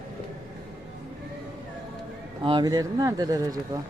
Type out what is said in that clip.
Abilerin neredeler acaba?